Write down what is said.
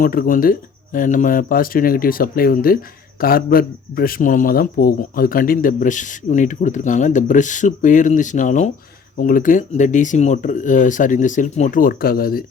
மோட்டருக்கு வந்து நம்ம positive negative supply வந்து கார்பர் ப்ரஷ் மூலமாக தான் போகும். அதுக்காண்டி இந்த ப்ரஷ் யூனிட் கொடுத்துருக்காங்க. இந்த ப்ரஷ்ஷு போயிருந்துச்சுனாலும் உங்களுக்கு இந்த DC motor, sorry, இந்த self motor work ஆகாது.